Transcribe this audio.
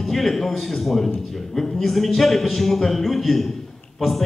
Телек, но вы все смотрите телек. Вы не замечали, почему-то люди постоянно